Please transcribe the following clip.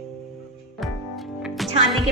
छानने के।